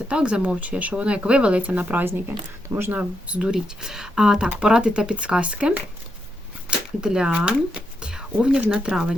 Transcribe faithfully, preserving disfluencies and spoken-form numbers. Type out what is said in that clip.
Так замовчує, що воно як вивалиться на праздники, то можна здуріть. А так, поради та підсказки для овнів на травень.